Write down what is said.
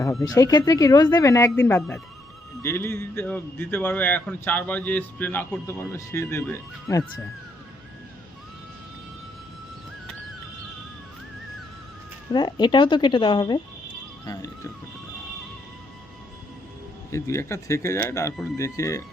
হবে। সেই ক্ষেত্রে কি রোজ দেবে না একদিন বাদ বাদ? ডেলি দিতে দিতে পারবে। এখন চারবার যে স্প্রে না করতে পারবে সে দেবে। আচ্ছা, এটাও তো কেটে দেওয়া হবে। হ্যাঁ, এটা কেটে দেওয়া। এই দুই একটা থেকে যায়, তারপরে দেখে।